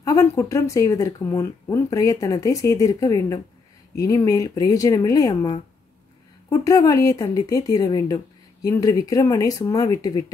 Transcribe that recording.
அவன் குற்றம் செய்வதற்கு முன் உன் பிரயத்தனத்தை செய்திருக்க வேண்டும். இனிமேல் பிரயோஜனமில்லை அம்மா. குற்றவாளியை தண்டித்தே தீர வேண்டும். இன்று விக்கிரமனை சும்மா விட்டுவிட்டு.